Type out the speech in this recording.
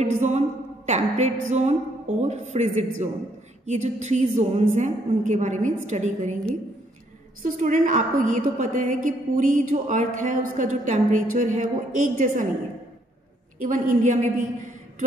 Zone, temperate zone और frigid zone, ये जो थ्री जोन्स हैं उनके बारे में स्टडी करेंगे। सो स्टूडेंट, आपको ये तो पता है कि पूरी जो अर्थ है उसका जो टेम्परेचर है वो एक जैसा नहीं है। इवन इंडिया में भी।